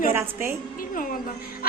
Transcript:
Berat Bey? Bilmiyorum valla.